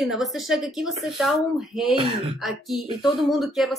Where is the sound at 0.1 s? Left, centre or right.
Centre.